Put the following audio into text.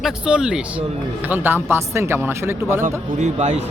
1,40,000। এখন দাম পাচ্ছেন কেমন আসলে একটু বলেন তো? 20-22।